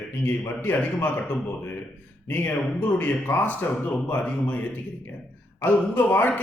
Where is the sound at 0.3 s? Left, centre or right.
Left.